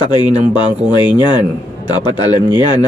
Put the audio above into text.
Kayo ng bangko ngayon yan. Dapat alam niyo yan.